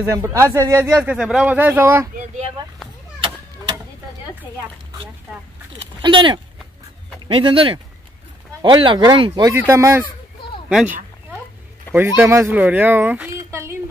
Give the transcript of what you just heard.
Hace 10 días que sembramos eso, va. 10 días, va. Bendito Dios que ya está. Antonio. Vente, Antonio. Hola, gran. Hoy sí está más. Nanchi. Hoy sí está más floreado, ¿va? Sí, está lindo.